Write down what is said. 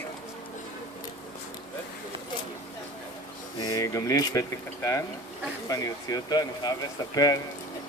גם לי יש פתק קטן, תכף אני אוציא אותו, אני חייב לספר.